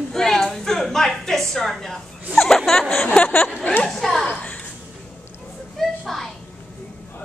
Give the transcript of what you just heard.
Who needs food? My fists are enough. Risha! It's a food fight.